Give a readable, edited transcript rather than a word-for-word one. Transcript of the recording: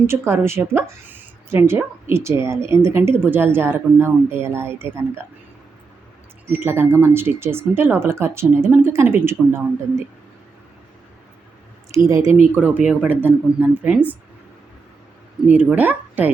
కొంచెం కరువు షేప్లో ఫ్రంట్ ఇచ్చేయాలి. ఎందుకంటే ఇది భుజాలు జారకుండా ఉంటాయి. ఎలా అయితే కనుక ఇట్లా కనుక మనం స్టిచ్ చేసుకుంటే లోపల ఖర్చు అనేది మనకి కనిపించకుండా ఉంటుంది. ఇదైతే మీకు కూడా ఉపయోగపడుద్ది అనుకుంటున్నాను ఫ్రెండ్స్. మీరు కూడా ట్రై.